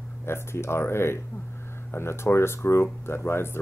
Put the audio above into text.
FTRA, a notorious group that rides the